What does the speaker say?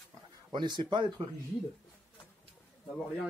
On n'essaie pas d'être rigide, d'avoir les